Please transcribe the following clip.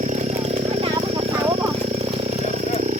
ไม่หนามันกับเขาบ่